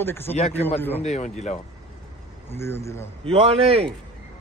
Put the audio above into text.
Ia chema tu, unde e Ion Dilao? Unde e Ion Dilao? Ioane!